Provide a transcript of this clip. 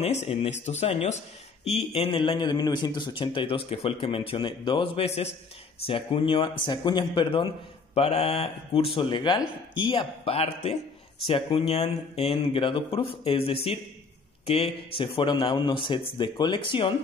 En estos años, y en el año de 1982, que fue el que mencioné dos veces, se acuñan, para curso legal y aparte se acuñan en grado proof, es decir, que se fueron a unos sets de colección.